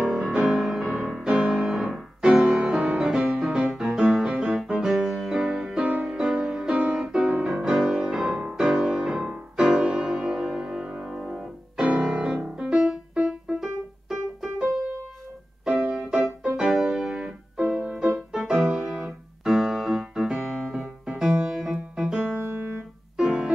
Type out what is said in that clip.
(no speech)